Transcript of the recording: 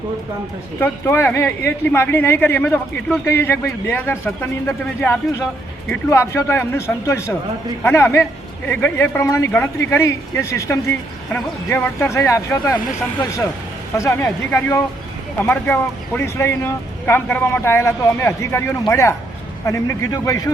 તો અમે એટલી માગણી નહીં કરી. અમે તો એટલું જ કહીએ છીએ કે ભાઈ, 2017ની અંદર તમે જે આપ્યું છે એટલું આપશો તો અમને સંતોષ છે. અને અમે એ પ્રમાણેની ગણતરી કરી એ સિસ્ટમથી અને જે વળતર છે એ આપશો તો અમને સંતોષ છે. પછી અમે અધિકારીઓ અમારે ત્યાં પોલીસ લઈને કામ કરવા માટે આવેલા, તો અમે અધિકારીઓને મળ્યા અને એમને કીધું કે ભાઈ, શું